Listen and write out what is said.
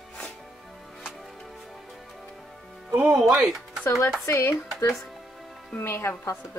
Ooh, white! So let's see. This may have a possibility.